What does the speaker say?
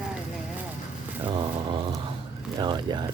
ได้แล้ว อ๋อ อ๋อยา